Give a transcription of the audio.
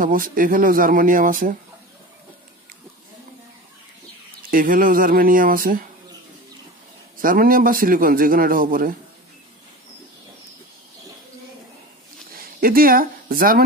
চাপ'জ এইফালেও জাৰ্মেনিয়াম আছে, এইফালেও জাৰ্মেনিয়াম আছে, জাৰ্মেনিয়াম বা চিলিকন যিকোনো এটা হ'ব পাৰে। এতিয়া।